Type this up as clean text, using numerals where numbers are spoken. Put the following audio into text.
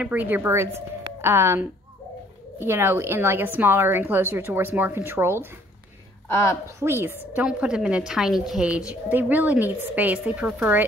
Breed your birds, you know, in like a smaller enclosure to where it's more controlled. Please don't put them in a tiny cage. They really need space. They prefer it.